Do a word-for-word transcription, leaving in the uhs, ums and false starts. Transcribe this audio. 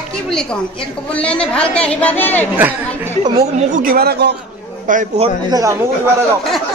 কি বুলি কওঁ ইয়াত ক'ব নে? ভালকে আহিবা দেই। মোক মোকো কিবা এটা কওক। এই পোহৰ দি থাকা, মোকো কিবা এটা কওক।